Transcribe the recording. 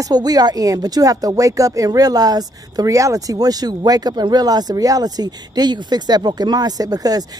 That's what we are in. But you have to wake up and realize the reality. Once you wake up and realize the reality, then you can fix that broken mindset, because